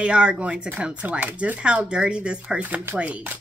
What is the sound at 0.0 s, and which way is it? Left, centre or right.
Speech, right.